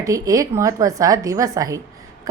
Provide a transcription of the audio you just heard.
एक महत्त्वाचा दिवस आहे.